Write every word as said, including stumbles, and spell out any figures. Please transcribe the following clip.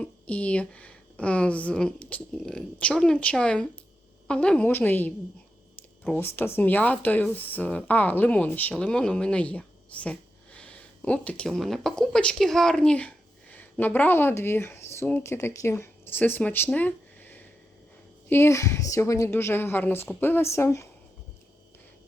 і е, з чорним чаєм, але можна і просто з м'ятою, з... А, лимон ще, лимон у мене є. Все. От такі у мене покупочки гарні. Набрала дві сумки такі, все смачне. І сьогодні дуже гарно скупилася.